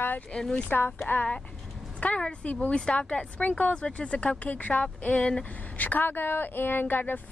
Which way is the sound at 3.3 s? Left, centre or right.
Left.